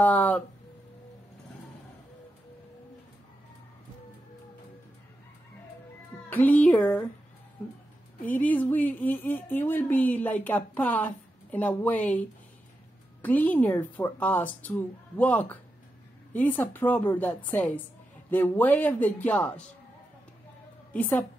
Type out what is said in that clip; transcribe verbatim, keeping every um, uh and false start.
Uh, clear. It is we it, it, it will be like a path in a way cleaner for us to walk. It is a proverb that says, the way of the just is a